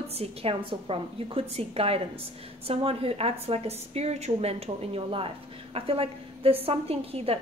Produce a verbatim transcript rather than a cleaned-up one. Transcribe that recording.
Seek counsel from, you could seek guidance, someone who acts like a spiritual mentor in your life. I feel like there's something here that